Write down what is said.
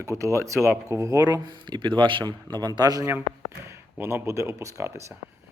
Цю лапку вгору, і під вашим навантаженням воно буде опускатися.